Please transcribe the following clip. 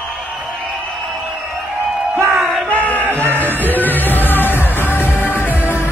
Vai, vai, vai!